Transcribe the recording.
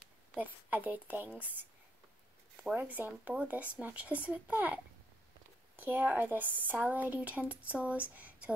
with other things. For example, this matches with that. Here are the salad utensils. So